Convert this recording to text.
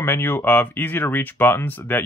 Menu of easy to reach buttons that